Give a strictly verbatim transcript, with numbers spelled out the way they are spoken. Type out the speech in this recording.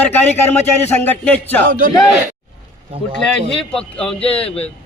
सरकारी कर्मचारी संघटनेच्या. कुठल्याही पक्ष म्हणजे.